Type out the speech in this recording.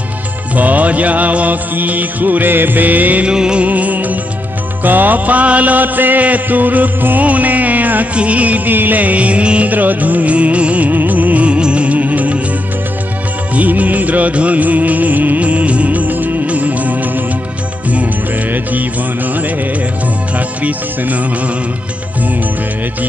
বজাও কি সুৰে বেণু, কপালতে তোৰ কোনে আঁকি দিলে ইন্দ্ৰধনু, ইন্দ্ৰধনু। মোৰে জীৱনৰে সখা কৃষ্ণ, মোৰে।